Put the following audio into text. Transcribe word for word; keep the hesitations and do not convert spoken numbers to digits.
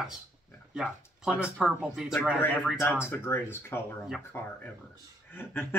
Yes. Yeah. Yeah. Plymouth purple beats red The great- every time. That's the greatest color on Yep. a car ever.